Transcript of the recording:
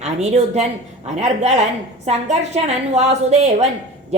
Anirudhan, അനർഗളൻ, സങ്കർഷണൻ, Vasudevan.